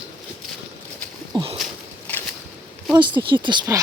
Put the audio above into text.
О, ось такі то справи.